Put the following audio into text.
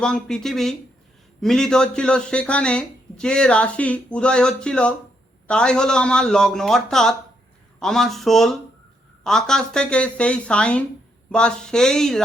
এবং পৃথিবী মিলিত হচ্ছিল, সেখানে যে রাশি উদয় হচ্ছিল তাই হলো আমার লগ্ন, অর্থাৎ আমার সোল। আকাশ থেকে সেই সাইন বা সেই